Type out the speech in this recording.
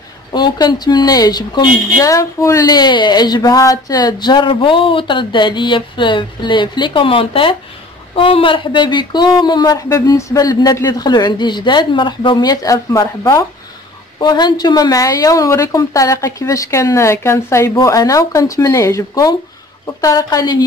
وكنتمنى يعجبكم بزاف، واللي عجبها تجربوا وترد عليا في les commentaires. ومرحبا بكم، ومرحبا بالنسبة للبنات اللي دخلوا عندي جداد، مرحبا 100,000 مرحبا. وهانتوما معايا ونوريكم الطريقة كيفاش كنصايبو أنا، وكنتمنى يعجبكم وبطريقة اللي هي.